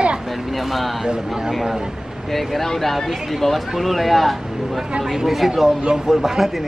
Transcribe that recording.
Biar lebih nyaman. Biar lebih nyaman. Kira-kira udah habis di bawah 10 lah ya. Di bawah 10.000. Ini sih belum full banget ini.